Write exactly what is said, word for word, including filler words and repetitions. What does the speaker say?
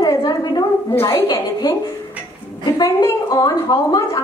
Result, we don't like anything. Depending on how much.